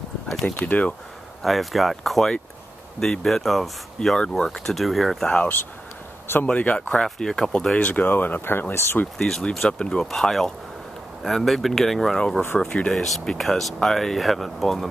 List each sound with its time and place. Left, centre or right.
0.3 s speech: centre
0.6 s speech: left
1.4 s speech: centre
6.4 s speech: left
6.9 s speech: centre
7.7 s speech: left
9.2 s speech: centre